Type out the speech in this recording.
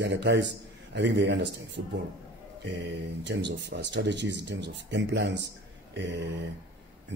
The other guys, I think they understand football in terms of strategies, in terms of game plans.